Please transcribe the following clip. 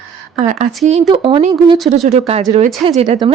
আর আজকে কিন্তু অনেকগুলো ছোট ছোট কাজ রয়েছে যেটা তোমরা